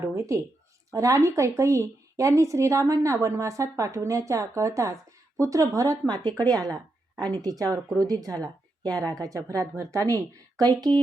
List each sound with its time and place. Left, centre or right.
0.2 s a woman's voice: right
10.2 s speech: right